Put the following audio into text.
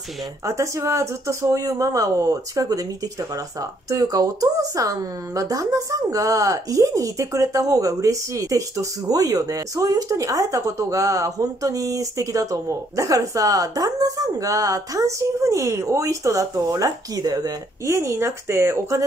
ね。私はずっとそういうママを近くで見てきたからさ。というかお父さん、まあ、旦那さんが家にいてくれた方が嬉しいって人すごいよね。そういう人に会えたことが本当に素敵だと思う。だからさ、旦那さんが単身赴任多い人だとラッキーだよね。家にいなくてお金